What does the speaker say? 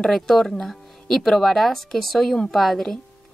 Retorna y probarás que soy un padre.